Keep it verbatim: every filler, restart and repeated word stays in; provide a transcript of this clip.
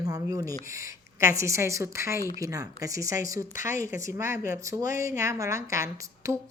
หอมอยู่นี่ กะสิใส่ชุดไทยพี่น้องกะสิใส่ชุดไทยกะสิมาแบบสวยงามอลังการทุก